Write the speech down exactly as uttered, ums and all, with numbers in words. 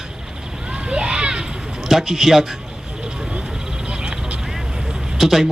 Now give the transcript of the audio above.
Takich jak tutaj.